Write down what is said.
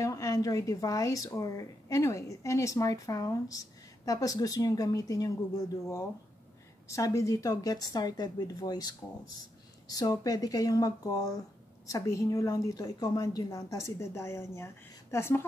Android device or anyway, any smartphones, tapos gusto nyo gamitin yung Google Duo, sabi dito, get started with voice calls. So, pwede kayong mag-call, sabihin nyo lang dito, i-command nyo lang, tapos idadial niya. Tapos